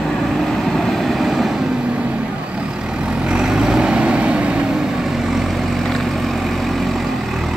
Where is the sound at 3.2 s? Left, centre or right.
Centre.